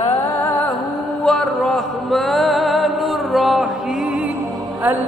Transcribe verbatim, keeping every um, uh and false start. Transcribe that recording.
هو الرحمن الرحيم.